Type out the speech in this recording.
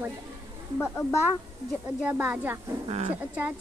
ब बा ज ज बाजा, च चा.